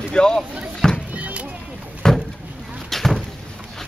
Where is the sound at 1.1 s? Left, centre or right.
Right.